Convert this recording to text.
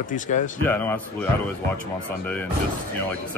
These guys? Yeah, no, absolutely. I'd always watch them on Sunday, and just, you know, like you said,